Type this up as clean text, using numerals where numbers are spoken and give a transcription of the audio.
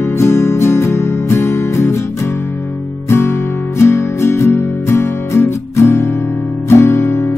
(no speech)